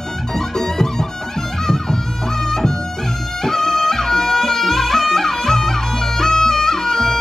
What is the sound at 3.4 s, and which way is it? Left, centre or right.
Music, centre.